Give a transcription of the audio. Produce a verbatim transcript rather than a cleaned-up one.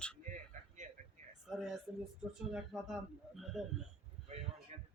Nie, tak nie, tak nie. Stary, ja jestem zaskoczony jak Madonna. Madonna. Bo ja mam wiatr.